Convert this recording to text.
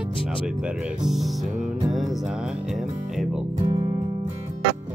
And I'll be better as soon as I am able.